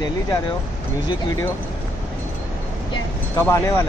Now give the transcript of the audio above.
दिल्ली जा रहे हो, म्यूजिक वीडियो कब आने वाला?